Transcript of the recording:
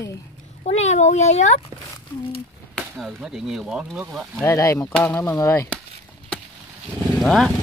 Con này bộ gì úp? Ừ, nói chuyện nhiều bỏ xuống nước luôn đó. Đây đây một con nữa mọi người. Đó.